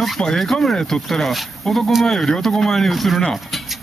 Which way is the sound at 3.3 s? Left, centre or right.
Centre.